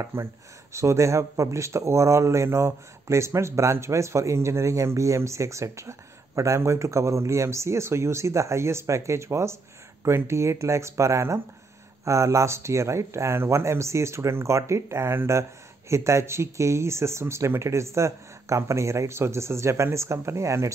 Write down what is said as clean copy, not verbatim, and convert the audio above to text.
Department. So they have published the overall, placements branch wise for engineering, MBA, MCA, etc. But I am going to cover only MCA. So you see the highest package was 28 lakhs per annum last year, right? And one MCA student got it, and Hitachi KE Systems Limited is the company, right? So this is Japanese company and it's